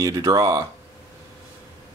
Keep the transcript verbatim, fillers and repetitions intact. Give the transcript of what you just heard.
To draw.